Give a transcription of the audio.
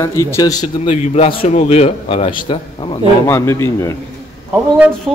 İlk çalıştırdığımda vibrasyon oluyor araçta ama normal mi bilmiyorum. Havalar soğuk.